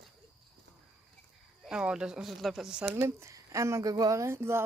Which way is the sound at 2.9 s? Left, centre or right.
Right.